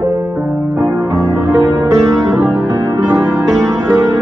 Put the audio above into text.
(no speech)